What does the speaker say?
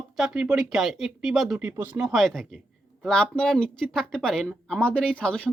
চাকরির পরীক্ষায় একটি বা দুটি প্রশ্ন হয়ে থাকে। তাহলে আপনারা নিশ্চিত থাকতে পারেন আমাদের এই সাজেশন।